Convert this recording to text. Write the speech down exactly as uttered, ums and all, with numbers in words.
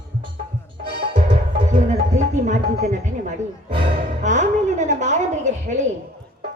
ಇವನ ಪ್ರೀತಿ ಮಾಡಿದಂತೆ ನಟನೆ ಮಾಡಿ ಆಮೇಲೆ ನನ್ನ ಮಾವಂದ್ರಿಗೆ ಹೇಳಿ.